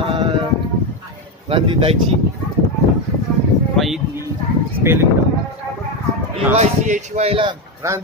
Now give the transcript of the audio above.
Randy Dychy. Right, spelling daw. Dychy lang. Randy.